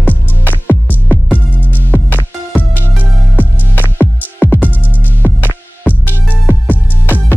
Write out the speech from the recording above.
(no speech)